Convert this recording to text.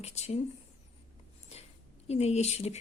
İçin yine yeşil ip.